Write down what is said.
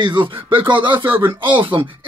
Jesus, because I serve an awesome,